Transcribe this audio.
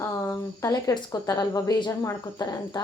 ತಲೆ ಕೆಡಿಸ್ಕೋತಾರಲ್ವ, ಬೇಜಾರು ಮಾಡ್ಕೋತಾರೆ ಅಂತ.